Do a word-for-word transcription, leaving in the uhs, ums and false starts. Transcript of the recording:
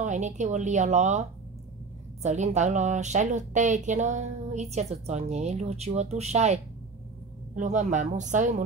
Này theo liều lo giờ lên tao lo sai luôn tê thì nó ít chia rồi nhẹ luôn chưa tu sai luôn mà mà mua sơi mua.